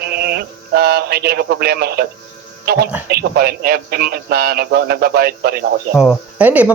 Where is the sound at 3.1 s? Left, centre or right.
Right.